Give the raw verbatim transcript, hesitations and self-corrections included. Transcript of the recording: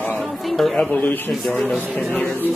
Uh, her evolution during those ten years.